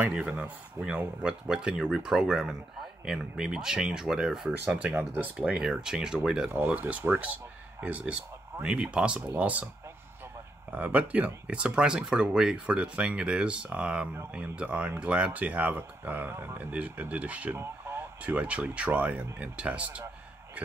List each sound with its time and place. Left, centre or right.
0.1 s speech: centre
4.9 s speech: right
5.6 s speech: centre
6.5 s speech: right
8.6 s speech: centre
10.7 s speech: right
17.6 s radio: right
18.2 s speech: centre